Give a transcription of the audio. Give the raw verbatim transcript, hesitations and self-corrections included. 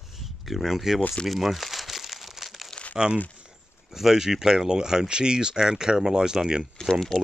Get around here whilst I eat my... Um, for those of you playing along at home, cheese and caramelised onion from Oliver.